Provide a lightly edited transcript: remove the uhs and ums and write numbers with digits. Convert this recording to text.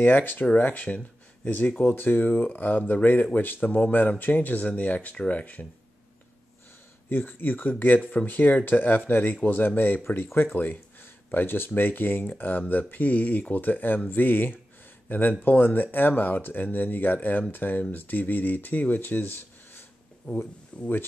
The x direction is equal to the rate at which the momentum changes in the x direction. You could get from here to Fnet equals ma pretty quickly by just making the P equal to mv and then pulling the m out, and then you got m times dv dt, which